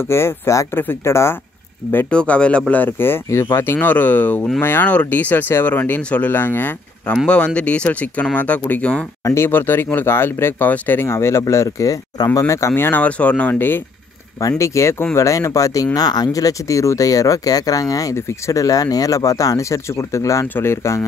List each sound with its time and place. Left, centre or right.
0.0 s speech: left
2.0 s speech: centre
2.7 s speech: left
3.3 s speech: left
7.2 s speech: centre
9.2 s speech: left
13.0 s speech: centre
14.6 s speech: left